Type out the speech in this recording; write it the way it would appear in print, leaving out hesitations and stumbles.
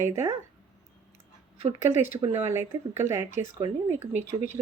మైదా, food colour ఇష్టమున్న వాళ్ళైతే food colour add చేసుకోండి. మీకు చూపించడం.